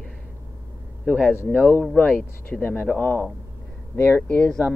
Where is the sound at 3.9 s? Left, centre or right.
Left.